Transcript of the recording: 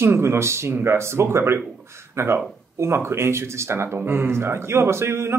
ングのシーンがすごくやっぱり、なんか、うまく演出したなと思うんですが、いわばそういうなん